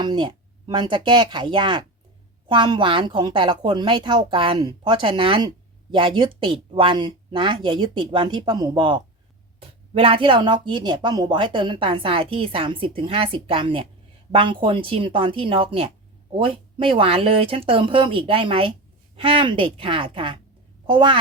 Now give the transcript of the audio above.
เนี่ยมันจะแก้ไขยาก ความหวานของแต่ละคนไม่เท่ากัน เพราะฉะนั้นอย่ายึดติดวันนะ อย่ายึดติดวันที่ป้าหมูบอก เวลาที่เราน็อกยีสต์เนี่ยป้าหมูบอกให้เติมน้ำตาลทรายที่ 30-50 กรัมเนี่ย บางคนชิมตอนที่น็อกเนี่ย โอ๊ยไม่หวานเลยฉันเติมเพิ่มอีกได้ไหม ห้ามเด็ดขาดค่ะ เพราะว่า